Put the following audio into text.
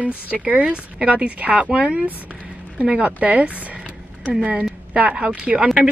Stickers. I got these cat ones, and I got this, and then that, how cute. I'm just